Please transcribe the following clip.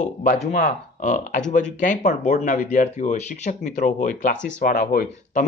બાજુમાં આજુબાજુ ક્યાંય પણ બોર્ડના વિદ્યાર્થીઓ હોય, શિક્ષક મિત્રો હોય, ક્લાસીસવાળા હોય, તમે.